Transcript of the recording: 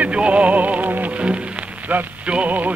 Идем за все.